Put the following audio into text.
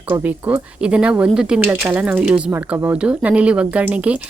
ಇಟ್ಕೋಬೇಕು. ಇದನ್ನು ಒಂದು ತಿಂಗಳ ಕಾಲ ನಾವು ಯೂಸ್ ಮಾಡ್ಕೋಬಹುದು. ನಾನಿಲ್ಲಿ ಒಗ್ಗರಣೆಗೆ